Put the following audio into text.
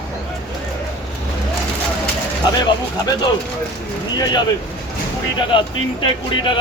খাবে বাবু, খাবে তো, নিয়ে যাবে। 20 টাকা, তিনটে 20 টাকা।